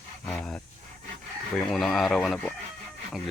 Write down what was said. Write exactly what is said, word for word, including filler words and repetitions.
At ito po yung unang araw, ano po.